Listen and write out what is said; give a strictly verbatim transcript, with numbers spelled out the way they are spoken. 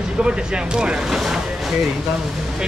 是阁欲食啥？讲的来。鸡苓汤。